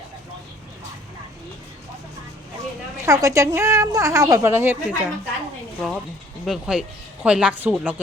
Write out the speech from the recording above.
เขาก็จะงามเนาะ เฮาไปประเทศคือกัน รอบนี่เบิ่ง ค่อยลักสูตรเรา